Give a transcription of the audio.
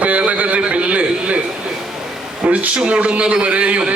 ഭേദഗതി ബില്ല് കുഴിച്ചു മൂടുന്നത് വരെയും.